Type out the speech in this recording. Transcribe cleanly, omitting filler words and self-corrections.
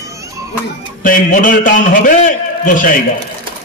তাই model town হবে গোসাইগাঁও।